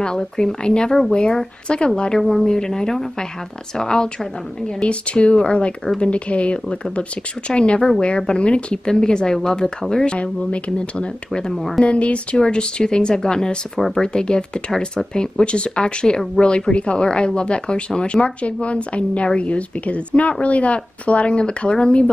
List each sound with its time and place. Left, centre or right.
0.0 s speech: centre
4.7 s speech: left
10.1 s speech: left
11.5 s speech: centre
11.8 s speech: left